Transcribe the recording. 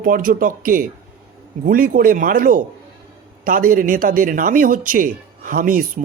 পর্যটককে গুলি করে মারল, তাদের নেতাদের নামই হচ্ছে হামিস।